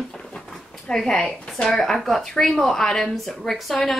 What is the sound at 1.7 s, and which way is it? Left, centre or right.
Speech, centre.